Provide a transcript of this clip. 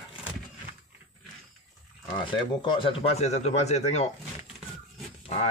Saya buka satu pasir, satu pasir tengok.